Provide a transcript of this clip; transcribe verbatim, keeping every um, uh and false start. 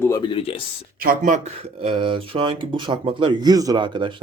Bulabileceğiz. Çakmak. E, şu anki bu çakmaklar yüz lira arkadaşlar.